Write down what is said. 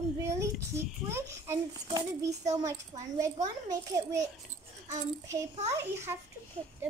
Really cheaply, and it's going to be so much fun. We're going to make it with paper. You have to put the